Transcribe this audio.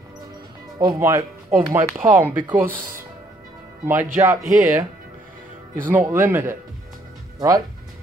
of my palm, because my jab here is not limited, right?